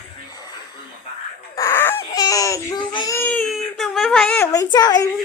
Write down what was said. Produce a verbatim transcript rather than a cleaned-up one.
นางเอกรู้ไหมรู้ไหมพระเอกไม่ชอบไอ้ผู้